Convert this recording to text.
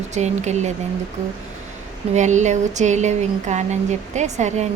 చేనుకి వెళ్ళేది ఎందుకు, నువ్వు వెళ్ళలేవు చేయలేవు ఇంకా అని చెప్తే సరే అని.